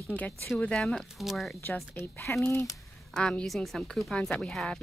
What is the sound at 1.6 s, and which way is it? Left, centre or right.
Speech, left.